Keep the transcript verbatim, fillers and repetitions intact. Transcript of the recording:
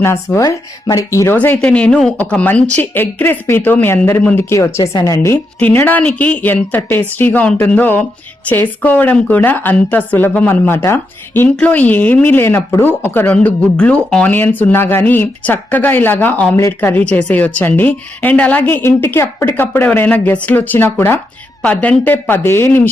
నాస్ world. మరి ఈ రోజైతే నేను ఒక మంచి ఎగ్ రెసిపీతో మీ అందరి ముందుకి వచ్చేసానండి. తినడానికి ఎంత టేస్టీగా ఉంటుందో చేసుకోవడం కూడా అంత సులభం అన్నమాట. ఇంట్లో ఏమీ లేనప్పుడు ఒక రెండు గుడ్లు, ఆనియన్స్ ఉన్నా గానీ చక్కగా ఇలాగా ఆమ్లెట్ కర్రీ చేసేయొచ్చండి. అండ్ అలాగే ఇంటికి అప్పటికప్పుడు ఎవరైనా గెస్ట్లు వచ్చినా కూడా పదంటే పదే నిమిషాలు.